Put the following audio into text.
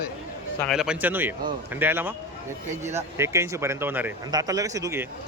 सांगायला 95 आहे. हो. आणि द्यायला मग? 81ला. 81 पर्यंत होणार आहे. आणि दाताला कसे दोघे?